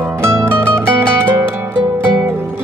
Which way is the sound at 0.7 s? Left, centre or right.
Right.